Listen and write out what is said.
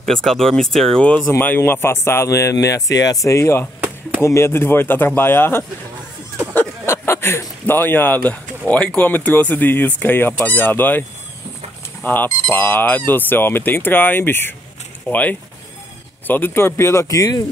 Pescador misterioso, mais um afastado, né, no INSS aí, ó. Com medo de voltar a trabalhar. Dá uma olhada. Olha como trouxe de isca aí, rapaziada, olha. Rapaz do céu, homem tem trai, hein, bicho. Olha. Só de torpedo aqui.